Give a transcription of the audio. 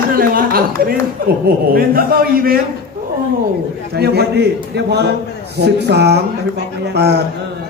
อะไรวะ โอ้โห เป็น double event โอ้โห ใจเย็นดิ เดี๋ยวพอ 13-8